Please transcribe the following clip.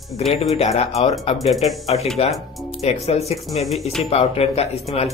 Grand Vitara और updated Ertiga XL6 में भी इसी पावर ट्रेन का इस्तेमाल।